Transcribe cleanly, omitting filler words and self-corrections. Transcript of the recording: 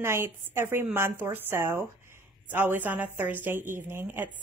Nights every month or so. It's always on a Thursday evening at